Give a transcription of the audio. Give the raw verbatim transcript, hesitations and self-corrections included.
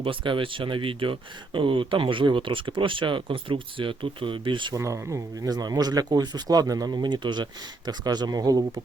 Баскевича на відео. Ну, там, можливо, трошки проща конструкція, тут більш вона, ну, не знаю, може, для когось ускладнена, ну, мені теж, так скажемо, голову.